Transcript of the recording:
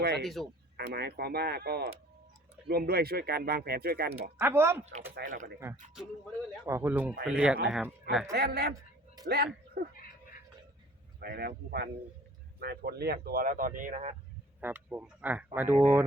สันติสุข หมายความว่าก็ร่วมด้วยช่วยกันวางแผนช่วยกันบอก ครับผม เอาไปใช้เราไปเลย ว่าคุณลุงเพิ่นเรียกนะครับนะ แลนแลนแลนไปแล้วผู้พันนายพลเรียกตัวแล้วตอนนี้นะฮะ ครับผมอ่ะมาดู